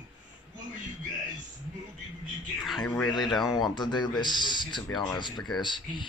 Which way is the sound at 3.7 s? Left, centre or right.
Centre.